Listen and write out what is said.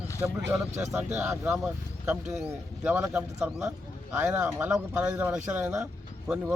Temple develop చేస్తా అంటే ఆ గ్రామ కమిటీ, దేవాలయ కమిటీ తరఫున ఆయన మళ్ళీ ఒక 15-20 లక్షలు అయినా కొన్ని.